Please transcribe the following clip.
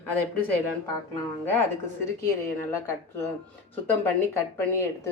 அதை எப்படி செய்யலான்னு பார்க்கலாம் வாங்க. அதுக்கு சிறுகீரையை நல்லா சுத்தம் பண்ணி கட் பண்ணி எடுத்து.